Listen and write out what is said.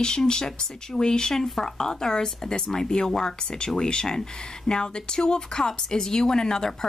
Relationship situation. For others, this might be a work situation. Now, the Two of Cups is you and another person.